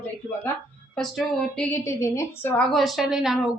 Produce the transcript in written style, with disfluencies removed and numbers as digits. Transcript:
ಇವಾಗ first ಟೀಗಿಟ್ಟಿದ್ದೀನಿ. So ಆಗೋ ಅಷ್ಟರಲ್ಲಿ ನಾನು.